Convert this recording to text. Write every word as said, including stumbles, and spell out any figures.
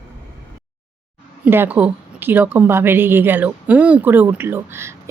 দেখো কীরকমভাবে রেগে গেল, উঁ করে উঠলো।